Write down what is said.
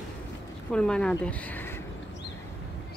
شوفوا المناظر.